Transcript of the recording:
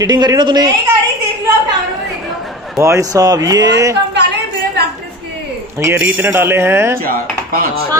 Cheating करी ना तूने? नहीं करी, देख लो आप कैमरे में देख लो। भाई साहब ये कम डाले बिना प्रैक्टिस के। ये रीत ने डाले हैं 4 5।